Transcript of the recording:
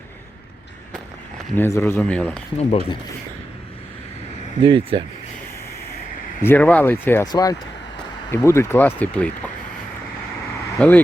Не зрозуміло. Ну, бог з ним. Дивіться. Зірвали цей асфальт і будуть класти плитку. Велика.